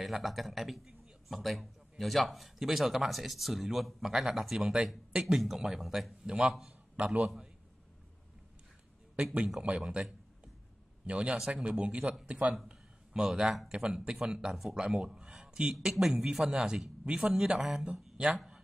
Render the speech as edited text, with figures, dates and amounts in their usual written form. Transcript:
Là đặt cái thằng fx bằng t, nhớ chưa? Thì bây giờ các bạn sẽ xử lý luôn bằng cách là đặt gì bằng t? X bình cộng 7 bằng t, đúng không? Đặt luôn x bình cộng 7 bằng t. Nhớ nhá, sách 14 kỹ thuật tích phân, mở ra cái phần tích phân đàn phụ loại 1 thì x bình vi phân là gì? Vi phân như đạo hàm thôi nhá.